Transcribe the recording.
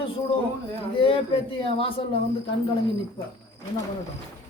சுடும். இதே பேத்தி என் வாசல்ல வந்து கண் கலங்கி நிற்ப. என்ன பண்ணட்டும்?